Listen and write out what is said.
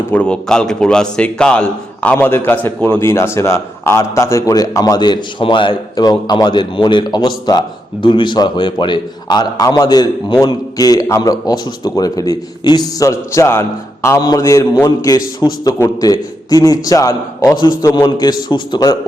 পড়বো, কালকে পড়বো, আর সেই কাল আমাদের কাছে কোনো দিন আসে না। আর তাতে করে আমাদের সময় এবং আমাদের মনের অবস্থা দুর্বিষহ হয়ে পড়ে, আর আমাদের মনকে আমরা অসুস্থ করে ফেলি। ঈশ্বর চান আমাদের মনকে সুস্থ করতে। তিনি চান অসুস্থ মনকে সুস্থ করার।